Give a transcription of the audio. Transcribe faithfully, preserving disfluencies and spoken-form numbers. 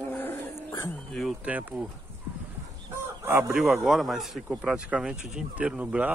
E o tempo abriu agora, mas ficou praticamente o dia inteiro nublado.